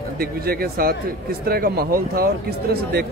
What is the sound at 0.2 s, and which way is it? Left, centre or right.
Speech, right.